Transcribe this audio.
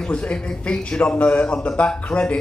It featured on the back credit.